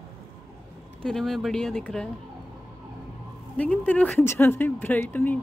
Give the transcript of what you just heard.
तेरे में बढ़िया दिख रहा है, लेकिन तेरे को ज़्यादा ही ब्राइट नहीं।